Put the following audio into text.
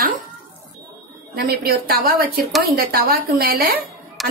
நம்ம இப்படி ஒரு தவா வச்சிருக்கோம். இந்த தவாக்கு மேல